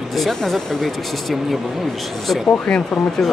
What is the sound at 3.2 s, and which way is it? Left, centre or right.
Speech, centre.